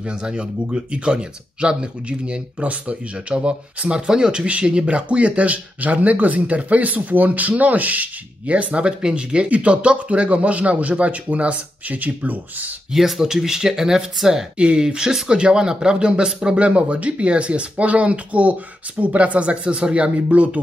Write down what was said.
Rozwiązanie od Google i koniec. Żadnych udziwnień, prosto i rzeczowo. W smartfonie oczywiście nie brakuje też żadnego z interfejsów łączności. Jest nawet 5G i to to, którego można używać u nas w sieci Plus. Jest oczywiście NFC i wszystko działa naprawdę bezproblemowo. GPS jest w porządku, współpraca z akcesoriami Bluetooth.